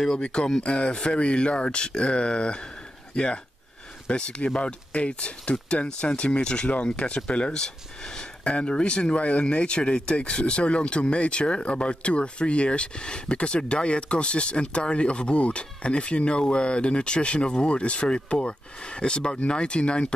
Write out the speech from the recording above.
They will become very large, yeah, basically about 8 to 10 centimeters long caterpillars. And the reason why in nature they take so long to mature, about 2 or 3 years, because their diet consists entirely of wood. And if you know, the nutrition of wood is very poor. It's about 99%